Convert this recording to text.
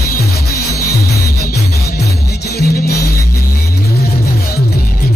(no speech)